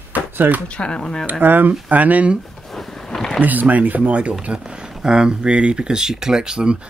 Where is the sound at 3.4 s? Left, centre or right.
Right.